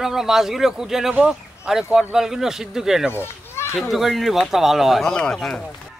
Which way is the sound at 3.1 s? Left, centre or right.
Left.